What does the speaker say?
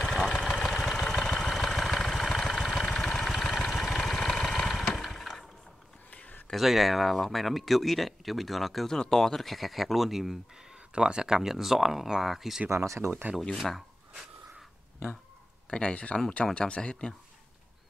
Đó. Cái dây này là hôm nay nó bị kêu ít đấy, chứ bình thường là kêu rất là to, rất là khẹt khẹt khẹt luôn, thì các bạn sẽ cảm nhận rõ là khi xịt vào nó sẽ thay đổi như thế nào nhá. Cách này chắc chắn 100% sẽ hết nhá.